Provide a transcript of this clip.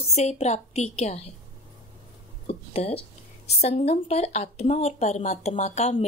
उससे प्राप्ति क्या है? उत्तर, संगम पर आत्मा और परमात्मा का।